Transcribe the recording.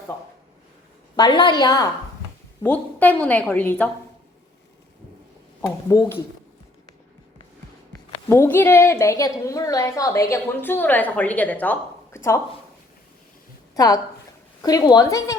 말라리아 뭐 때문에 걸리죠? 모기. 모기를 매개 동물로 해서 매개 곤충으로 해서 걸리게 되죠. 그쵸? 자, 그리고 원생생.